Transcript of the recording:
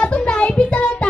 তোমরা এই বিদ্যালয়টা।